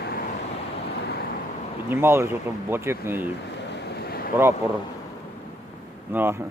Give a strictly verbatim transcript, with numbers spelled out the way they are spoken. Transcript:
Піднімали жовто-блакитний прапор на.